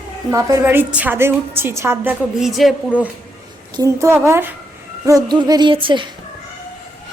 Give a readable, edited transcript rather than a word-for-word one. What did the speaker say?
বাপের বাড়ির ছাদে উঠছি, ছাদ দেখো ভিজে পুরো, কিন্তু আবার রোদ্দুর বেরিয়েছে।